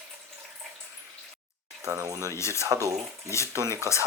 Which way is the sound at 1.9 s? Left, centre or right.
Right.